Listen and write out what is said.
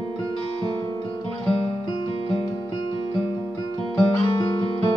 (no speech)